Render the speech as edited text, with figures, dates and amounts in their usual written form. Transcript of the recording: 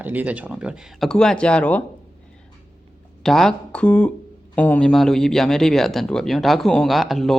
46လုံးပြောတယ်အခုကကြတော့ဒါခုအွန်မြန်မာလိုရေးပြမယ်အဓိပ္ပာယ်အတန်တူပြောဒါခုအွန်ကအလော။